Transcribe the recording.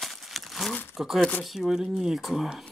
Какая красивая линейка.